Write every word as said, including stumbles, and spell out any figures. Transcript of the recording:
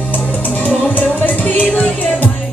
Compre un vestido y que baile.